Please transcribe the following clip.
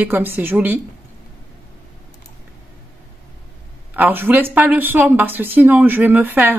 Comme c'est joli. Alors, je vous laisse pas le son parce que sinon, je vais me faire